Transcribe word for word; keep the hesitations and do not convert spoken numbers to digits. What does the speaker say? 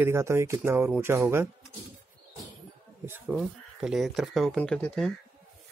दिखाता हूँ ये कितना और ऊंचा होगा। इसको पहले एक तरफ का ओपन कर देते हैं।